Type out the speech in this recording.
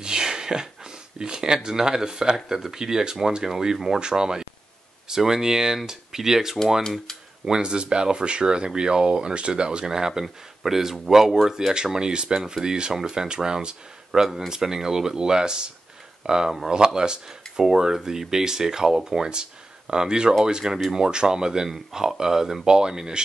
You can't deny the fact that the PDX-1 is going to leave more trauma. So in the end, PDX-1 wins this battle for sure. I think we all understood that was going to happen, but it is well worth the extra money you spend for these home defense rounds rather than spending a little bit less, or a lot less, for the basic hollow points. These are always going to be more trauma than ball ammunition.